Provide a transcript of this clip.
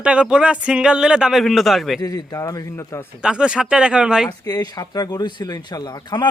টাকা পড়বে, আর সিঙ্গেল নিলে দামের ভিন্নতা আসবে। জি জি, দামের ভিন্নতা আছে। আজকে 7টা দেখাবেন ভাই। আজকে এই 7টা গরুই ছিল ইনশাল্লাহ। খামার।